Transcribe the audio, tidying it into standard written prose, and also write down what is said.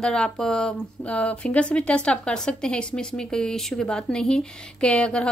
आप फिंगर से भी टेस्ट आप कर सकते हैं, इसमें कोई इश्यू की बात नहीं कि अगर।